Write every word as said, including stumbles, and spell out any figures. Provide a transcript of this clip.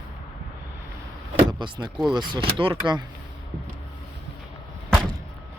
Запасне колесо, шторка.